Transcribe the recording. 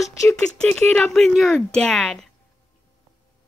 You can stick it up in your dad.